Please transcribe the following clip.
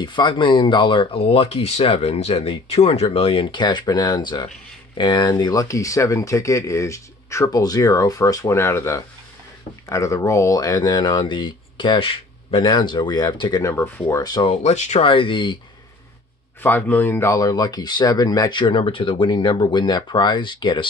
The $5 million Lucky Sevens and the 200 million Cash Bonanza. And the Lucky 7 ticket is 000, first one out of the roll. And then on the Cash Bonanza, we have ticket number 4. So let's try the $5 million Lucky 7. Match your number to the winning number, win that prize, get a